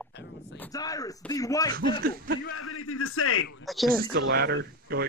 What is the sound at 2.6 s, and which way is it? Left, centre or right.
Speech, left.